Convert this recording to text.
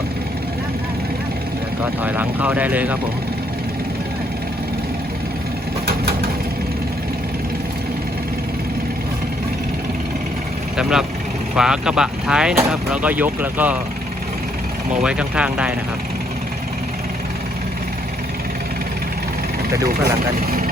แล้วก็ถอยหลังเข้าได้เลยครับผม สำหรับฝากระบะท้ายนะครับ เราก็ยกแล้วก็ มาไว้ข้างๆได้นะครับ ไปดูข้างหลังกัน